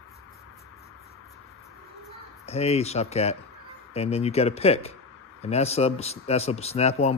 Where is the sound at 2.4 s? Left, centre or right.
Centre.